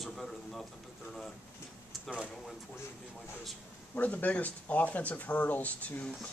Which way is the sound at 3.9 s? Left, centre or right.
Left.